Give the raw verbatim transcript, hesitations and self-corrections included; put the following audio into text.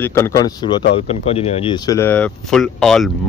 جی کنکاں نی صورت حال، کنکاں جڑیاں جی اس ویلے فل آل۔